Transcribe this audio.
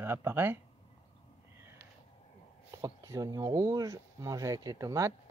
apparaît. Trois petits oignons rouges, manger avec les tomates.